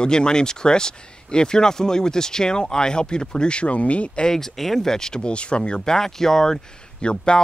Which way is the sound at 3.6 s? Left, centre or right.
Left.